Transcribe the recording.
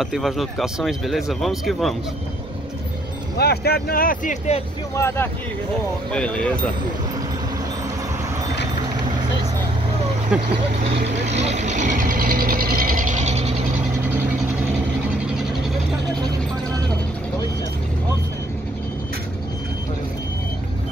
Ativa as notificações, beleza? Vamos que vamos. Mais tarde não assiste ele filmado aqui, beleza? Beleza.